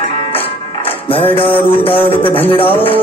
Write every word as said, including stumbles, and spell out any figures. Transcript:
मैं डालू ताल पे भंगड़ा।